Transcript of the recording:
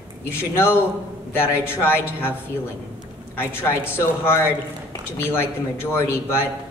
You should know that I tried to have feeling. I tried so hard to be like the majority, but